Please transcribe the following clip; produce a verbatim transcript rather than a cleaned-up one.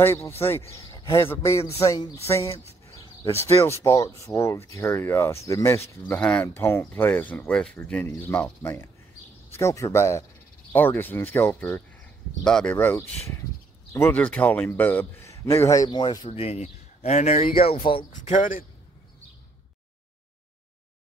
People see, hasn't been seen since. It still sparks world's curiosity. The mystery behind Point Pleasant, West Virginia's Mothman. Sculpture by artist and sculptor Bobby Roach. We'll just call him Bub. New Haven, West Virginia. And there you go, folks. Cut it.